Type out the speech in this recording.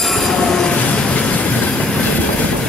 (no speech)